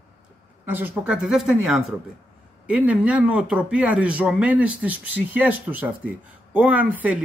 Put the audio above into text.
Να σας πω κάτι, δεν φταίνε οι άνθρωποι. Είναι μια νοοτροπία ριζωμένη στις ψυχές τους αυτή. Ο αν θέλει.